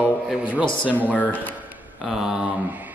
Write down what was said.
It was real similar.